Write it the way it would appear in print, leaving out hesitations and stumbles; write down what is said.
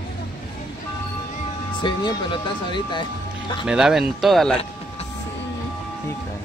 Se venía un pelotazo ahorita. Me daba en toda la... Sí, cara.